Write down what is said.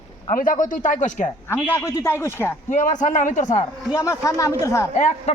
আমি যা কই তুই তাই কইস কে? আমি যা কই তুই তাই কইস কে? তুই আমার স্যার না আমি তোর স্যার? তুই আমার স্যার না আমি তোর স্যার? একটা।